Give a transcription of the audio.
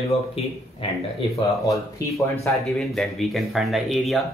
Of k, and if all 3 points are given, then we can find the area.